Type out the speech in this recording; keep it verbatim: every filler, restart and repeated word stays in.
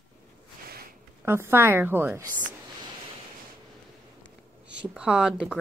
A fire horse. She pawed the ground.